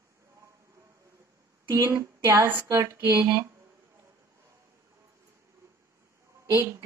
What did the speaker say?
3 प्याज कट किए हैं, एक।